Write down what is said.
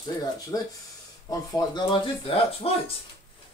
Actually, I'm quite glad I did that. Right.